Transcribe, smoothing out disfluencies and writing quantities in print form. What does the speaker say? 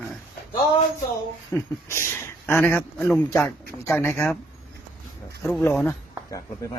นะครับหนุ่มจากไหนครับ รูปหล่อเนาะ จากรถไฟฟ้า